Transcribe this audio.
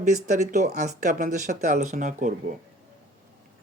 বিস্তারিত আজকে আপনাদের সাথে আলোচনা করব।